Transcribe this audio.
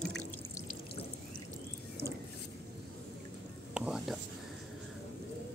Oh, ada.